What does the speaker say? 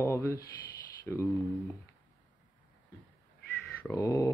Sue.